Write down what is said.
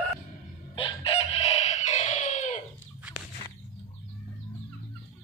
(no speech)